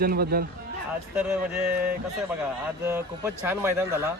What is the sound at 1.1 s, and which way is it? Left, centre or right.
Speech, centre.